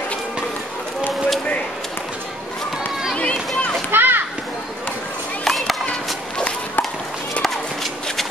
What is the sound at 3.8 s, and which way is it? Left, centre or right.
Children playing, right.